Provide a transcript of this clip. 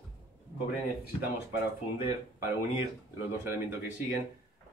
Cobre necesitamos para fundir, para unir los dos elementos que siguen.